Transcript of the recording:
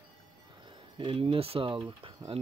Eline sağlık.